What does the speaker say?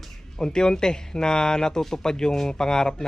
Unti-unti na natutupad yung pangarap.